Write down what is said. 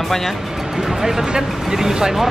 Sampahnya. Makanya tapi kan jadi nyusahin orang.